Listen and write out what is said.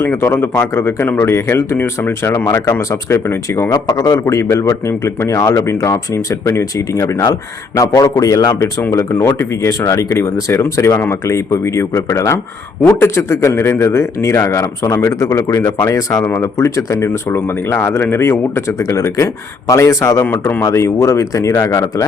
நீங்கள் தொடர்ந்து பார்க்குறதுக்கு நம்மளுடைய ஹெல்த் நியூஸ் தமிழ் சேனலை மறக்காமல் சப்ஸ்கிரைப் பண்ணி வச்சுக்கோங்க. பக்கத்தில் இருக்கக்கூடிய பெல் பட்டனையும் கிளிக் பண்ணி ஆல் அப்படின்ற ஆப்ஷனையும் செட் பண்ணி வச்சுக்கிட்டீங்க அப்படின்னா நான் போடக்கூடிய எல்லா அப்டேட்ஸும் உங்களுக்கு நோட்டிஃபிகேஷன் அடிக்கடி வந்து சேரும். சரி வாங்க மக்களை, இப்போ வீடியோக்குள்ள போயிடலாம். ஊட்டச்சத்துக்கள் நிறைந்தது நீராகாரம். ஸோ நம்ம எடுத்துக்கொள்ளக்கூடிய இந்த பழைய சாதம், அந்த புளிச்ச தண்ணீர்னு சொல்லுவோம் பார்த்தீங்களா, அதில் நிறைய ஊட்டச்சத்துக்கள் இருக்குது. பழைய சாதம் மற்றும் அதை ஊற வைத்த நீராகாரத்தில்.